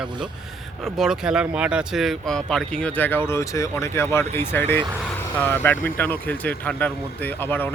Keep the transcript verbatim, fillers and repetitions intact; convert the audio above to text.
গুলো বড় খেলার মাঠ আছে, পার্কিংয়ের জায়গাও রয়েছে। অনেকে আবার এই সাইডে ব্যাডমিন্টনও খেলছে ঠান্ডার মধ্যে। আবার অনেক।